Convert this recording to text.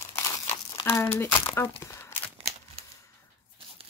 Allez, hop.